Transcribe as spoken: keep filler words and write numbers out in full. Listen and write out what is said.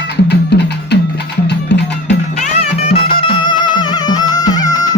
(no speech)